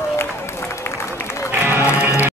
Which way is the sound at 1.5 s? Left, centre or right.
Right.